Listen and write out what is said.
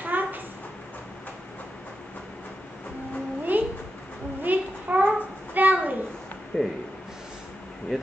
With her family. 오케이. 얘.